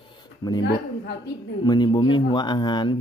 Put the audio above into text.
ມື້ນີ້ບໍ່ມີຫົວອາຫານ.